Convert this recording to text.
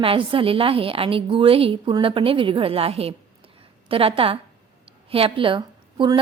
Mash झालेला आहे आणि गूळही पूर्णपणे विरघळला आहे. तर आता हे आपलं पूर्ण.